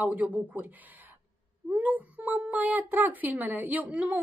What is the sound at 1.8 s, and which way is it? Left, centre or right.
Speech, centre.